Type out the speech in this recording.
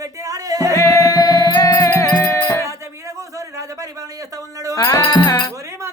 పెట్టినాడే. రాజ మీద కూర్చొని రాజ పరిపాలన చేస్తా ఉన్నాడు. ఒరే.